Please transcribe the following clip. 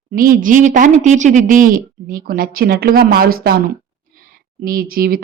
నీ జీవితాన్ని తీర్చిదిద్ది నీకు నచ్చినట్లుగా మారుస్తాను. నీ జీవితం.